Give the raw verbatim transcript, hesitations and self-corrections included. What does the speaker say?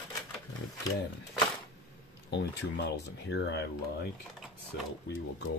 And again, only two models in here I like, so we will go.